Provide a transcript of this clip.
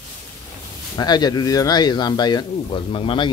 Mert egyedül ide nehéz ám bejön. Ú, bazd meg, már megint.